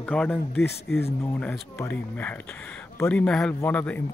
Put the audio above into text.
Garden. This is known as Pari Mahal. Pari Mahal, one of the